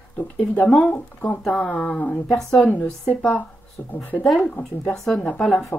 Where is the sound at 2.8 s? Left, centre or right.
Centre.